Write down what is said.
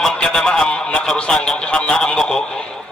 Man kat dama am naqaru sàngam te xam naa am nga ko.